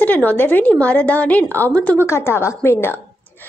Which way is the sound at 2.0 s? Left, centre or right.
Left.